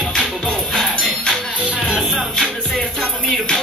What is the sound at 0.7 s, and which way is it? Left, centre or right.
Music, left.